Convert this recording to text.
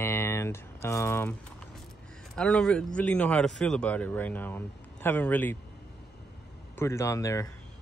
And I don't really know how to feel about it right now. I haven't really put it on there.